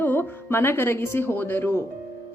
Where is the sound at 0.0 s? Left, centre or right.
Left.